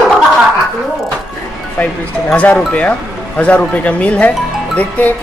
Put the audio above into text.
5 1000 रुपये, हाँ, 1000 रुपये का मील है। देखते हैं।